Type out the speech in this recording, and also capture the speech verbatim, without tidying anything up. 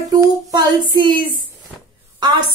Two, pulses are.